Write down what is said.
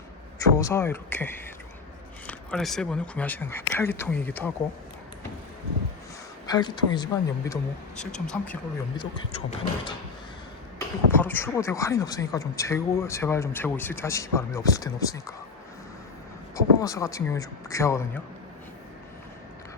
줘서 이렇게 좀 RS7을 구매하시는 거예요. 8기통이기도 하고 8기통이지만 연비도 뭐 7.3km로 연비도 꽤 좋은 편입니다. 그리고 바로 출고되고 할인 없으니까 좀 재고 제발 좀 재고 있을 때 하시기 바랍니다. 없을 땐 없으니까. 퍼포먼스 같은 경우에 좀 귀하거든요.